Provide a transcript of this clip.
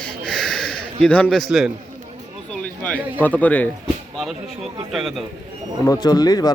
কি ধান বেচলেন? 39 ভাই। কত করে? 1270 টাকা দাও। 39।